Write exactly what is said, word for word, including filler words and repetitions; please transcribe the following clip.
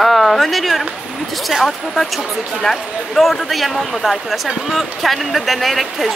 Öneriyorum. Müthiş bir şey. Ahtapotlar çok zekiler. Ve orada da yem olmadı arkadaşlar. Bunu kendim de deneyerek tecrübe